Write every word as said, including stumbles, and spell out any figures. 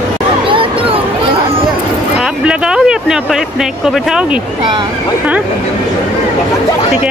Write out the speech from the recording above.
आप लगाओगी अपने ऊपर स्नेक को, बिठाओगी? हाँ। हाँ ठीक है।